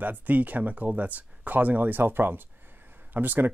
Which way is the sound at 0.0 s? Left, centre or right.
Right.